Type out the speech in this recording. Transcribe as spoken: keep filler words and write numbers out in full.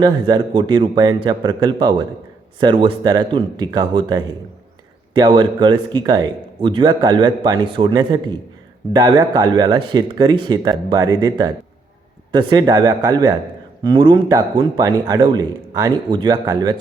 हजार कोटी रुपयांच्या प्रकल्पावर सर्व स्तरातून टीका होत आहे. त्यावर कळस की काय, उजव्या कालव्यात पाणी सोडण्यासाठी डाव्या कालव्याला शेतकरी शेतात बारे देतात, तसे डाव्या कालव्यात मुरूम टाकून पाणी अडवले आणि उजव्या कालव्यात.